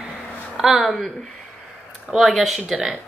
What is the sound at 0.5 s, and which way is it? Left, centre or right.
Speech, centre.